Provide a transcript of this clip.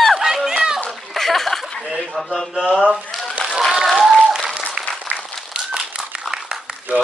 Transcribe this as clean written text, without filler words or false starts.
네, 감사합니다.